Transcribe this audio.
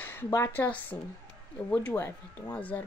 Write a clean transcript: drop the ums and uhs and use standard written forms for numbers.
Bate assim. Eu vou de Everton, 1 a 0.